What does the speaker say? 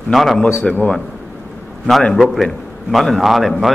Not a Muslim woman. Not in Brooklyn. Not in Harlem. Not